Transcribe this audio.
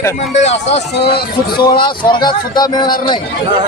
मंडळी, असा सुख सोहळा स्वर्गात सुद्धा मिळणार नाही.